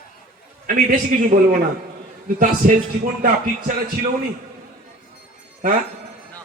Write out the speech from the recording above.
আমি বেশি কিছু বলবো না, কিন্তু তার শেষ জীবনটা পিকচারে ছিল উনি। হ্যাঁ।